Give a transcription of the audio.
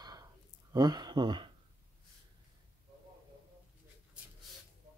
Aha.